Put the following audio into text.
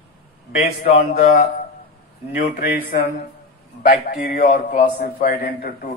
Based on the nutrition, bacteria are classified into two